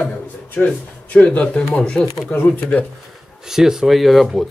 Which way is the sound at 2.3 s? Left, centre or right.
Left.